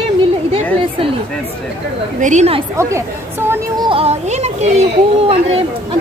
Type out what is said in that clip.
ಇದೇ ಪ್ಲೇಸಲ್ಲಿ. Very nice. Okay, so ನೀವು ಏನಕ್ಕೆ ಈ ಹೂವು ಅಂದರೆ?